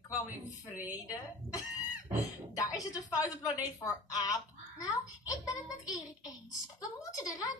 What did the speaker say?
Kwam in vrede. Daar is het een foute planeet voor, aap. Nou, ik ben het met Erik eens. We moeten de ruimte.